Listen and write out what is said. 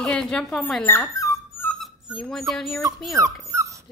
You gonna jump on my lap? You want down here with me? Okay.